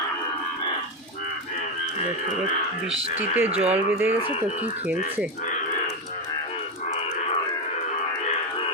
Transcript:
দেখো বৃষ্টিতে জল বেঁধে গেছে তো, কি খেলছে।